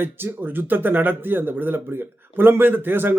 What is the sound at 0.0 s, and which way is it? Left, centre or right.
Speech, right.